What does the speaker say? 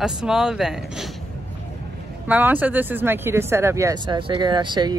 A small event. My mom said this is my cutest setup yet, so I figured I'd show you.